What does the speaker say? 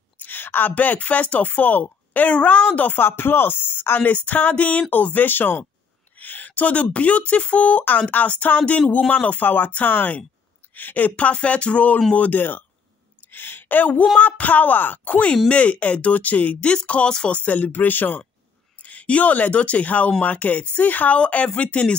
Abeg, first of all, a round of applause and a standing ovation to the beautiful and outstanding woman of our time, a perfect role model, a woman power, Queen May Edochie. This calls for celebration. Yul Edochie, how market? See how everything is.